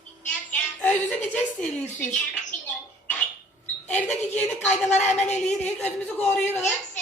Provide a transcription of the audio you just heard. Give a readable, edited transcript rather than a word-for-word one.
Özünüzü necə hiss eləyirsiniz? Evdə gigiyenik qaydalara əməl eləyirik, özümüzü qoruyuruq.